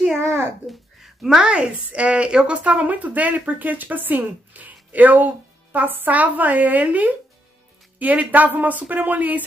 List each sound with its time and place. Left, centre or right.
0.2 s babbling: right
1.2 s a woman's voice: centre